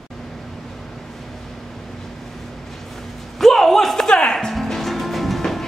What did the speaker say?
Whoa, what's that?